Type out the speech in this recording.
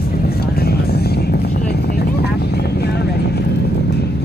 Should I take it? Cash is in here already.